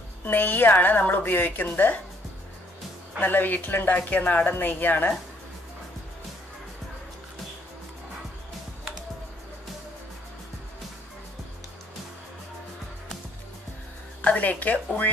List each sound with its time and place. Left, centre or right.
0.2 s a woman's voice: left
3.2 s a woman's voice: left
14.2 s a woman's voice: left